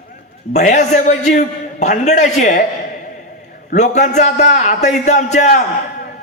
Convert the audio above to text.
भैयासाहेबांची भानगड अशी आहे लोकांचा. आता आता इथं आमच्या.